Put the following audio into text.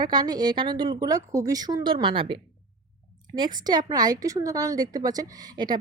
কানে এই কানের দুলগুলো খুবই সুন্দর মানাবে। নেক্সটে আপনারা আরেকটি সুন্দর কানের দেখতে পাচ্ছেন, এটা।